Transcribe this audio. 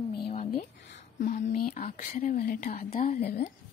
මේ වගේ මම මේ අක්ෂරවලට අදාළව.